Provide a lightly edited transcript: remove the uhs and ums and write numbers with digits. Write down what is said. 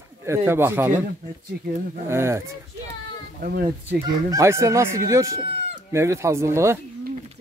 Ete bakalım. Çekelim, et çekelim. Evet. Hemen eti çekelim. Aysel, nasıl gidiyor mevlüt hazırlığı?